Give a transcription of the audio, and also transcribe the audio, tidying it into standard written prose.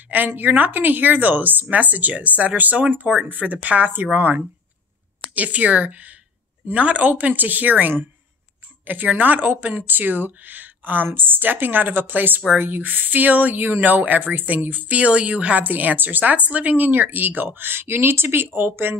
And you're not going to hear those messages that are so important for the path you're on if you're not open to hearing, if you're not open to stepping out of a place where you feel you know everything, you feel you have the answers. That's living in your ego. You need to be open.